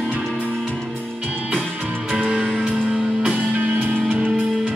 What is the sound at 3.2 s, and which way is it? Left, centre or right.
Music, right.